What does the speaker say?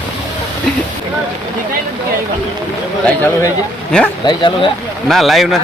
Live ચાલુ છે? હે? લાઈવ ચાલુ છે? ના, લાઈવ નથી.